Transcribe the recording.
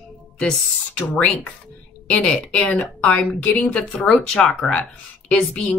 This strength in it. And I'm getting the throat chakra is being